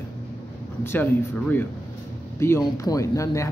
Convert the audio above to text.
I'm telling you for real. Be on point. Nothing that.